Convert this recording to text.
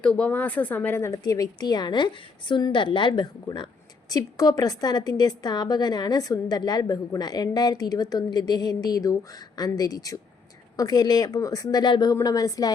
ഉപവാസ സമരം നടത്തിയ വ്യക്തിയാണ് സുന്ദർലാൽ ബഹുഗുണ. ചിപ്കോ പ്രസ്ഥാനത്തിന്റെ സ്ഥാപകനാണ് സുന്ദർലാൽ ബഹുഗുണ. 2021 ഇദ്ദേഹം എന്ത് ചെയ്തു? അന്തരിച്ചു. ഓക്കെ അല്ലേ? അപ്പം സുന്ദർലാൽ ബഹുഗുണ മനസ്സിലായ?